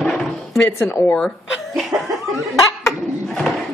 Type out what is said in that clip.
It's an oar.